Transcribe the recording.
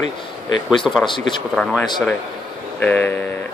E questo farà sì che ci potranno essere